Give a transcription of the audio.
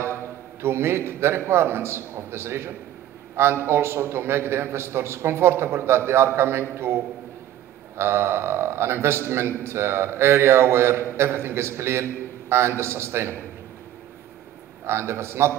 To meet the requirements of this region and also to make the investors comfortable that they are coming to an investment area where everything is clear and sustainable. And if it's not